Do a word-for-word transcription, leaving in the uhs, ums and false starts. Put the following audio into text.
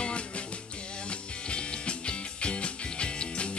One really care.